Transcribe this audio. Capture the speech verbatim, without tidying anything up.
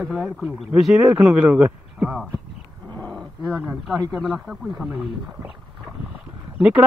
बिशीर रखनू फिर। हाँ, ये काही के मना कोई समझ नहीं। निकड़ा।